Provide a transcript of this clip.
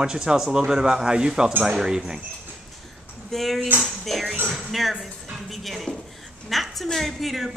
Why don't you tell us a little bit about how you felt about your evening? Very, very nervous in the beginning. Not to marry Peter,